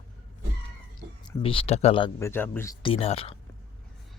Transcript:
20 টাকা লাগবে, যা 20 দিনার।